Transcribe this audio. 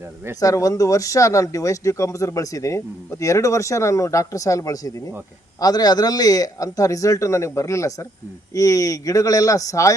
Sir, ಒಂದು ವರ್ಷ ನಾನು ವೇಸ್ಟ್ ಡಿಕಂಪೋಸರ್ ಬಳಸಿದ್ದೀನಿ ಮತ್ತು 2 ವರ್ಷ ನಾನು ಡಾಕ್ಟರ್ ಸಾಯಿಲ್ ಬಳಸಿದ್ದೀನಿ. ಆದರೆ ಅದರಲ್ಲಿ ಅಂಥ ರಿಸಲ್ಟ್ ನನಗೆ ಬರಲಿಲ್ಲ ಸರ್. ಈ ಗಿಡಗಳೆಲ್ಲ ಸಾಯೋ.